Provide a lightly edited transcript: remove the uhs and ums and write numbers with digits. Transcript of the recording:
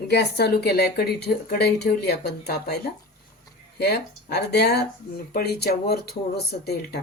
Gas चालू केलाय, कढई ठेवली आपण तापायला. हे अर्ध्या पळीच्या वर थोडंसं तेल टाक.